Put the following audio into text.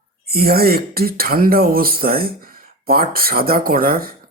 ইহা একটি ঠান্ডা অবস্থায় পাট সাদা করার।